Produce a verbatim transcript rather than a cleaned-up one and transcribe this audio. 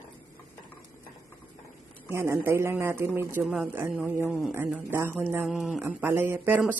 Yan, antay lang natin medyo mag ano yung ano dahon ng ampalaya. Pero mas